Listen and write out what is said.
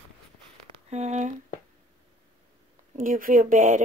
You feel better?